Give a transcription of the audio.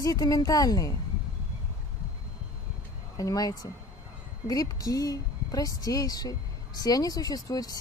Паразиты ментальные. Понимаете? Грибки простейшие. Все они существуют.